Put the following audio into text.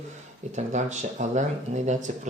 і так далі, але не йдеться про